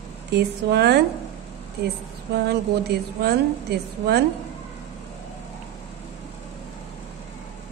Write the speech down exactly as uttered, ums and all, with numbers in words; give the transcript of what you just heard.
This one, this one, go this one, this one.